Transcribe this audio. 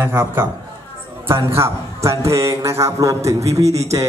นะครับกับ แฟนคลับแฟนเพลงนะครับรวมถึงพี่ๆดีเจ